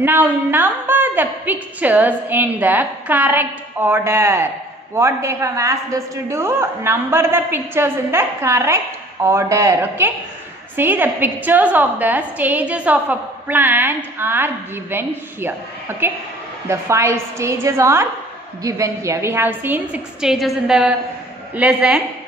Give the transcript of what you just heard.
Now number the pictures in the correct order. What they have asked us to do? Number the pictures in the correct order. Okay. See, the pictures of the stages of a plant are given here. Okay. The 5 stages are given here. We have seen 6 stages in the lesson.